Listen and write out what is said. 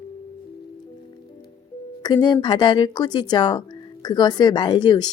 그는 바다를 꾸짖어 그것을 말리우시며.